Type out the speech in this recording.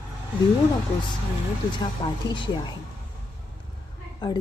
भिवू नकोस, मी तुझ्या पाठीशी आहे.